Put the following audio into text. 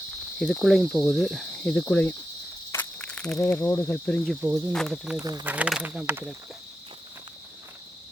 இதுக்குள்ளேயும் போகுது, இதுக்குள்ளேயும் நிறைய ரோடுகள் பிரிஞ்சு போகுது. இந்த இடத்துல ஏதோ வயர்கள் தான் அப்படி கிடக்கு.